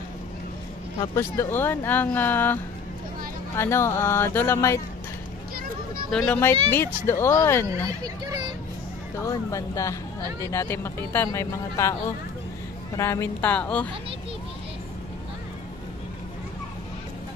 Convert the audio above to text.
Tapos doon ang Dolomite Beach doon. Doon banda. Hindi natin makita, may mga tao. Maraming tao.